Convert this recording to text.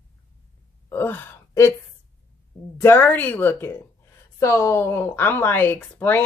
Ugh, it's dirty looking. So I'm like spraying.